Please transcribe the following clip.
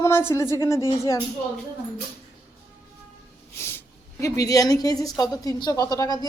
মনে হয় চিলি চিকেনে দিয়েছি আমি। কি বিরিয়ানি খেয়েছিস কত 300 কত টাকা দিয়ে?